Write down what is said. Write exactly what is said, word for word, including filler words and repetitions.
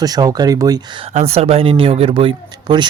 সহকারী বই, আনসার বাহিনী নিয়োগের বই।